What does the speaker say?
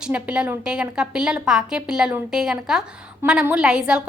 చిన్నపిల్లలు ఉంటే కనుక, పిల్లలు పాకే పిల్లలు ఉంటే కనుక మనము లైజాల్.